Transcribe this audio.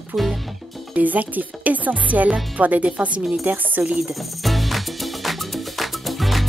Poule. Les actifs essentiels pour des défenses immunitaires solides.